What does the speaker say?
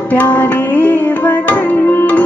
प्यारे वतन।